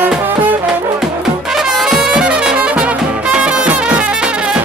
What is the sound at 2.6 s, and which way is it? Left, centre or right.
Music, right.